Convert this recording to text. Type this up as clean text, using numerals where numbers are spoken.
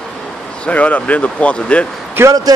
Senhor abrindo o ponto dele. Que hora tem?